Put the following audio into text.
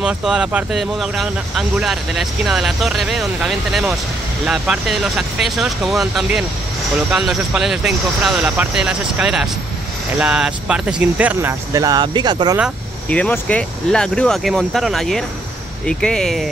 Tenemos toda la parte de modo gran angular de la esquina de la Torre B, donde también tenemos la parte de los accesos, como van también colocando esos paneles de encofrado en la parte de las escaleras, en las partes internas de la viga corona, y vemos que la grúa que montaron ayer y que